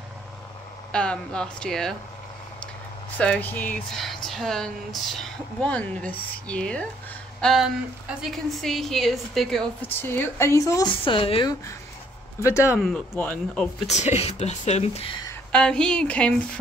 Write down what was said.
last year. So he's turned 1 this year. As you can see, he is the bigger of the two, and he's also the dumb one of the two, bless him. He came